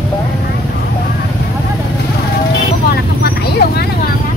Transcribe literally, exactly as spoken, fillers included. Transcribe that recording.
Có con là không qua tẩy luôn á, nó ngon lắm.